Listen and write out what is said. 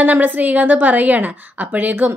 നമ്മുടെ ശ്രീകാന്ത് പറയുകയാണ്. അപ്പോഴേക്കും